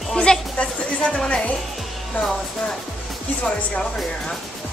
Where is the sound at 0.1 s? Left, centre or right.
Centre.